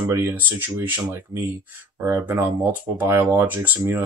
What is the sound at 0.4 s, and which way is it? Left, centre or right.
Speech, right.